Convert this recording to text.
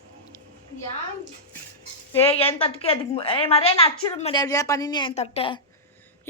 ஏய், என் தட்டுக்கு எதுக்கு? ஏய் மரியா, நான் அடிச்சிடும் மரியா, எப்படியா பண்ணி நீ என் தட்டை.